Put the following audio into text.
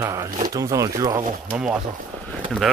자, 이제 정상을 뒤로 하고 넘어와서.